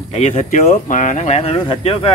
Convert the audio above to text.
Tại vì thịt chưa ướp mà đáng lẽ nó nướng thịt trước á.